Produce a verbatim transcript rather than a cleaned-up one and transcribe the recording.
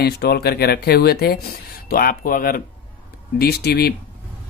Install करके रखे हुए थे। तो आपको अगर डिश टीवी।